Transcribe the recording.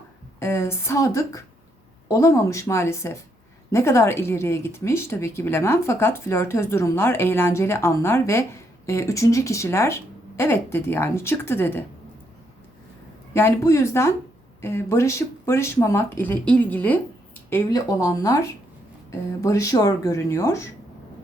sadık olamamış maalesef. Ne kadar ileriye gitmiş tabii ki bilemem. Fakat flörtöz durumlar, eğlenceli anlar ve üçüncü kişiler evet dedi, yani çıktı dedi. Yani bu yüzden barışıp barışmamak ile ilgili evli olanlar barışıyor görünüyor.